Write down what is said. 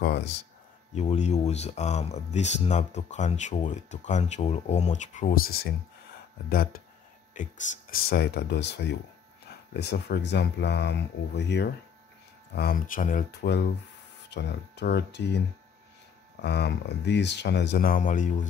Because you will use this knob to control it, to control how much processing that Xciter does for you. Let's say, for example, over here, channel 12, channel 13, these channels are normally